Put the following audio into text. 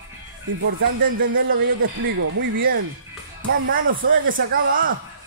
Importante entender lo que yo te explico. Muy bien. Más manos, Zoe, que se acaba.